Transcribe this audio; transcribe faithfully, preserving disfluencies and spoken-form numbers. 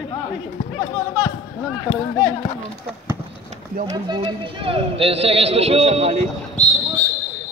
Wala, talagang ganun yun. Hindi ako bulbulin. ten seconds to shoot.